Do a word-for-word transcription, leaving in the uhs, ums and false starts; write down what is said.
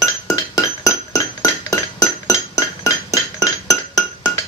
(no speech)